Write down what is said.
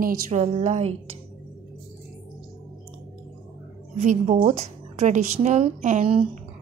Natural light. With both traditional and